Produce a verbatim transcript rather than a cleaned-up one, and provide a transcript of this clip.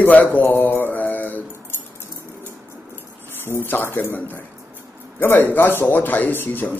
個係一個誒、負責嘅問題，因為而家所睇市場。